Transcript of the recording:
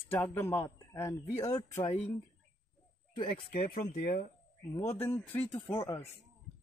Stuck the mud and we are trying to escape from there more than 3 to 4 hours.